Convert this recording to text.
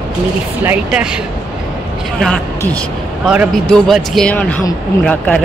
मेरी फ़्लाइट है रात की और अभी 2 बज गए हैं और हम उम्रा कर।